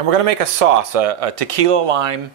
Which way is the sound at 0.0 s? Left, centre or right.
Right.